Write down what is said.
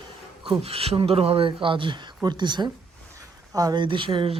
খুব সুন্দরভাবে কাজ করতেছে। আর এই দেশের।